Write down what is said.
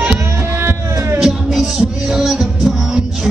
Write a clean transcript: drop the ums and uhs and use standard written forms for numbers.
Got me swaying like a palm tree.